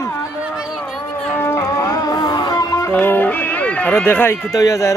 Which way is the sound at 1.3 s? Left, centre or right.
Left.